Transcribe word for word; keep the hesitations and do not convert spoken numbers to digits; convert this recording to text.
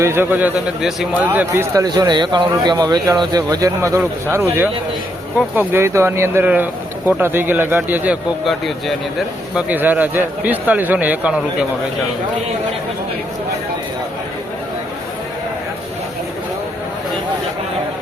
જોઈ શકો છો તમે, દેશી માલ છે, પિસ્તાલીસો ને એકાણું રૂપિયામાં વેચાણો છે. વજનમાં થોડુંક સારું છે. કોક કોક જોઈએ તો આની અંદર કોટા થઈ ગયેલા ગાંઠિયા છે, કોક ગાંઠિયો છે આની અંદર, બાકી સારા છે. પિસ્તાલીસો ને એકાણું રૂપિયામાં વેચાણું છે.